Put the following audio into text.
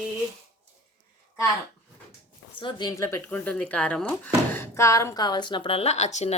కారం. సో దీంట్లో పెట్టుకుంటుంది కారము. కారం కావాల్సినప్పుడల్లా ఆ చిన్న.